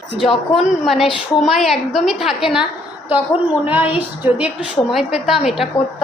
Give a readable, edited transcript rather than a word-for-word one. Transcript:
যখন মানে সময় একদমই থাকে না, তখন মনে হয় ইস, যদি একটু সময় পেতাম এটা করতাম।